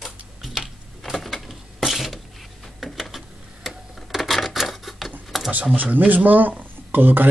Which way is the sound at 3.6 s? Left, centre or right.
Centre.